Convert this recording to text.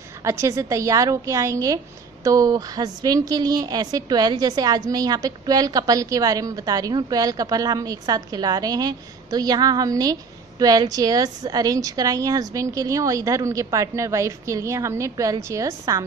अच्छे से तैयार होके आएंगे। तो हस्बैंड के लिए ऐसे 12, जैसे आज मैं यहाँ पे 12 कपल के बारे में बता रही हूँ, 12 कपल हम एक साथ खिला रहे हैं। तो यहाँ हमने 12 चेयर्स अरेंज कराई हैं हस्बैंड के लिए और इधर उनके पार्टनर वाइफ के लिए हमने 12 चेयर्स सामने।